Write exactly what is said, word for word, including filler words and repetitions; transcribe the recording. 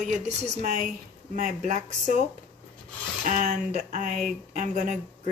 You, this is my my black soap, and I am gonna.